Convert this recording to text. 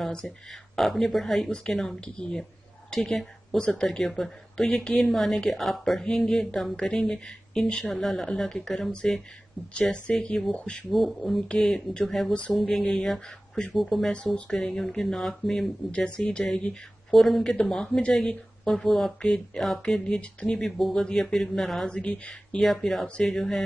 है, आपने पढ़ाई उसके नाम की की है, ठीक है, वो 70 के ऊपर। तो यकीन माने कि आप पढ़ेंगे, दम करेंगे, इंशाअल्लाह अल्लाह के करम से जैसे कि वो खुशबू उनके जो है वो सूंघेंगे या खुशबू को महसूस करेंगे, उनके नाक में जैसे ही जाएगी फ़ौरन उनके दिमाग में जाएगी और वो आपके लिए जितनी भी बुग़्ज़ या फिर नाराज़गी या फिर आपसे जो है।